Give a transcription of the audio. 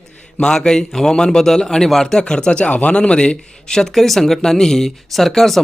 महागाई, हवामान बदल आणि वाढत्या खर्चाच्या आव्हानांमध्ये शेतकरी संघटनांनीही सरकारसमोर.